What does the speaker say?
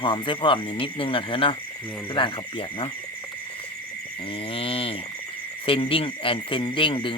หอมใส่พร้อมนี่นิดนึงนะเธอเนาะ แม่น คือร้านข้าวเปียกเนาะ นี่ เส้นดิ้งแอนเส้นเด้งดึง